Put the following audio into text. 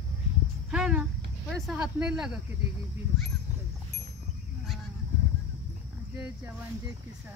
है ना, पैसा हाथ नहीं लगा के देगी भी। हाँ। जय जवान जय किसान.